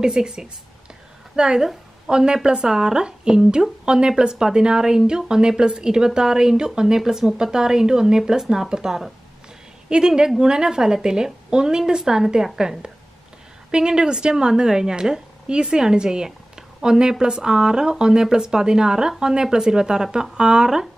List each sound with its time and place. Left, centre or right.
0.0 s speech: centre